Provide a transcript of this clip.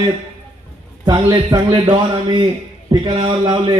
चांगले चांगले डॉन आम्ही ठिकाणावर लावले.